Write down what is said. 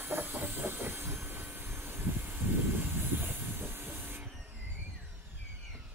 (no speech)